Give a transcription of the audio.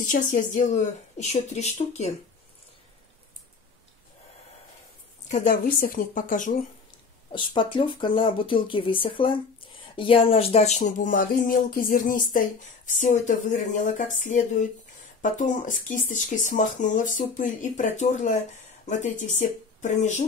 Сейчас я сделаю еще 3 штуки. Когда высохнет, покажу. Шпатлевка на бутылке высохла. Я наждачной бумагой мелкой, зернистой все это выровняла как следует. Потом с кисточкой смахнула всю пыль и протерла вот эти все промежутки.